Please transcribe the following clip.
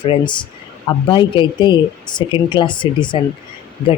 Friends. అబ్బాయికైతే second class citizen.